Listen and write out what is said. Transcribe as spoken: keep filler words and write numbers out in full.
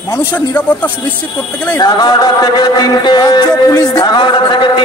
মানুষের নিরাপত্তা সুনিশ্চিত করতে গেলে রাজ্য পুলিশ।